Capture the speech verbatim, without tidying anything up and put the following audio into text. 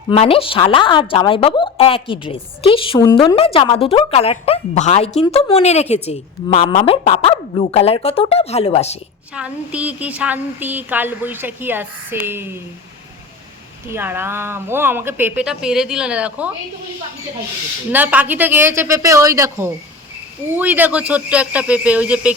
মানে শালা আর জামাইবাবু একই ড্রেস। কি সুন্দর না জামা দুটোর কালারটা! ভাই কিন্তু মনে রেখেছে মামামের পাপা ব্লু কালার কতটা ভালোবাসে। শান্তি কি শান্তি, কাল বৈশাখী আসছে, কি আরাম। ও আমাকে পেঁপেটা পেরে দিল না, দেখো না পাখিতে গিয়েছে পেঁপে, ওই দেখো, ওই দেখো ছোট্ট একটা পেঁপে, ওই যে।